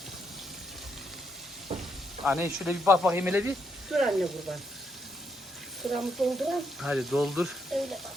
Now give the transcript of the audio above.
Anne şöyle bir bak bakayım hele bir. Dur anne kurban. Sıramı dolduran. Hadi doldur. Öyle bak.